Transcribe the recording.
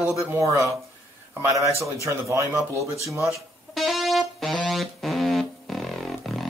A little bit more, I might have accidentally turned the volume up a little bit too much.